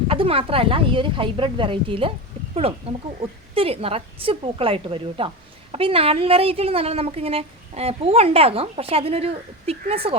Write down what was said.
അത് മാത്രമല്ല, ഈ ഒരു ഹൈബ്രിഡ് വെറൈറ്റിയിൽ എപ്പോഴും നമുക്ക് ഒത്തിരി നിറച്ച് പൂക്കളായിട്ട് വരും കേട്ടോ. അപ്പോൾ ഈ നാടൻ വെറൈറ്റിയിൽ എന്ന് പറഞ്ഞാൽ നമുക്കിങ്ങനെ പൂവുണ്ടാകും, പക്ഷേ അതിനൊരു തിക്നെസ്.